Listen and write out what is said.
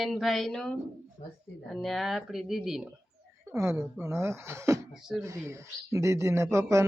ભાઈનું અને આ આપણી દીદીનું. અરે પણ આ સુરભીનું. દીદીના પપ્પા.